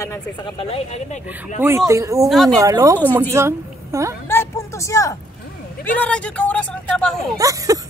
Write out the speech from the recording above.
Tanan sa kabalay, ay na good luck. Uy, oo nga, no? Kung magsan. Ha? Nay punto siya. Pila ra jud ka oras ang trabaho.